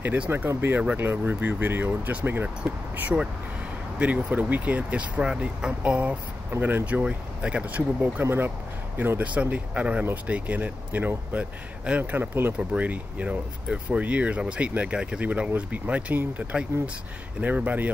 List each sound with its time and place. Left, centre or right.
0.3 s speech: right